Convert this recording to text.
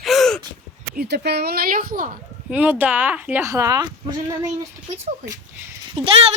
І тепер вона лягла. Ну да, лягла. Може, на неї наступить, слухай? Да.